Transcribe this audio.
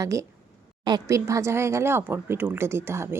লাগে। এক পিঠ ভাজা হয়ে গেলে অপর পিঠ উল্টে দিতে হবে।